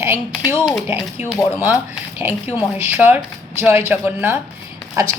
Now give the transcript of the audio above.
Thank you, thank you বড়মা, thank you Maheshwar, Joy Jagannath. আজকে।